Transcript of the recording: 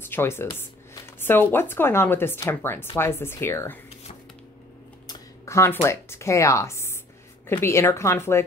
Choices. So what's going on with this Temperance? Why is this here? Conflict, chaos. Could be inner conflict.